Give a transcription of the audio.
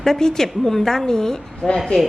แล้วพี่เจ็บมุมด้านนี้ เจ็บ